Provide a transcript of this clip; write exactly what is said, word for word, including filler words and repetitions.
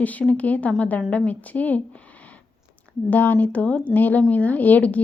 శిష్యునికి తమ దండం ఇచ్చి దానితో నేల మీద ఏడు.